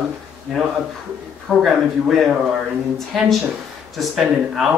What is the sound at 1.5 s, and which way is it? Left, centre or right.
Speech, centre.